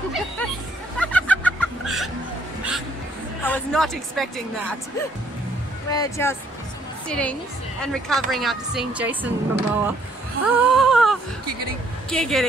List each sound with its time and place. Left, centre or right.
0.9 s music: centre
3.4 s speech: centre
5.9 s speech: centre
10.4 s a sound: centre
12.1 s speech: centre